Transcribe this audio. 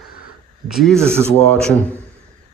Jesus is watching.